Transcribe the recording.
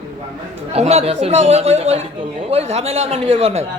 আমরা ব্যাসের যে মাটিটা কাটি তুলবো। ওই ঝামেলা আমার নিবে নাই।